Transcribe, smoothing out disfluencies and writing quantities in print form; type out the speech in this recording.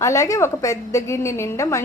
అలాగే ఒక పెద్ద గిన్నె నిండా.